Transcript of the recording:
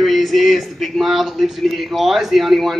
Here he is here, it's the big male that lives in here, guys. The only one.